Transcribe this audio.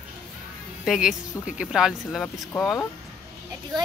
Peguei esse suco aqui pra Alice levar pra escola.